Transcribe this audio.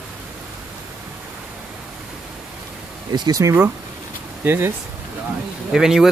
Excuse me, bro. Yes. Have any words?